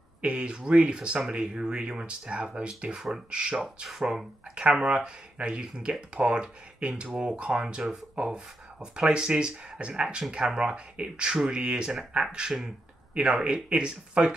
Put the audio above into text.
Is really for somebody who really wants to have those different shots from a camera. You know, you can get the pod into all kinds of places. As an action camera, it truly is an action, you know, it is focused.